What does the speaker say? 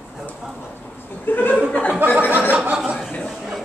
Have a potluck.